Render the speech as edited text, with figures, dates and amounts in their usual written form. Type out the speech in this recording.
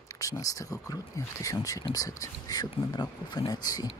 13 grudnia w 1707 roku w Wenecji.